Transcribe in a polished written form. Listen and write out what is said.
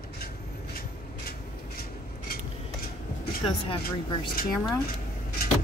It does have reverse camera.